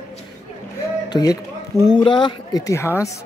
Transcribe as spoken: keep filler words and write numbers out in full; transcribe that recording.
तो ये पूरा इतिहास।